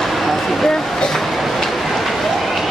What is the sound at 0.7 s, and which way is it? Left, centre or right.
Speech, centre.